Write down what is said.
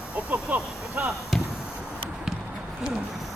없어 없어. 괜찮아.